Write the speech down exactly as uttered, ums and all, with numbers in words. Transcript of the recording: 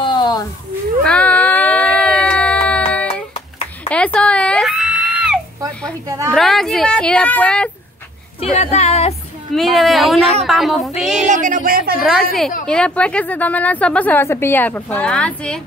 Ay, eso es. Pues, pues, y te da. Roxy, y después. Chivatadas. Mire, ve, una Espasmofil. Lo que no puede faltar. Roxy, y después que se tome la sopa se va a cepillar, por favor. Ah, sí.